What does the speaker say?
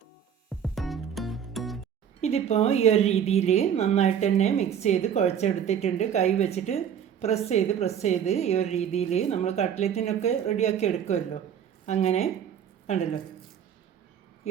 ഇതിപ്പോൾ ഈ ഒരു രീതിയിൽ നന്നായിട്ട് തന്നെ മിക്സ് ചെയ്ത് കുഴച്ചെടുത്തിട്ടുണ്ട്. കൈ വെച്ചിട്ട് പ്രസ് ചെയ്ത് പ്രസ് ചെയ്ത് ഈ ഒരു രീതിയിൽ നമ്മൾ കട്ട്ലറ്റിനൊക്കെ റെഡിയാക്കി എടുക്കുമല്ലോ, അങ്ങനെ കണ്ടല്ലോ.